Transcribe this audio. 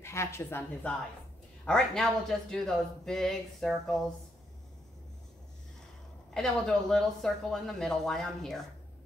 Patches on his eyes. All right, now we'll just do those big circles. And then we'll do a little circle in the middle while I'm here.